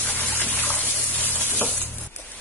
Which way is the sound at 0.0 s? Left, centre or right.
Left.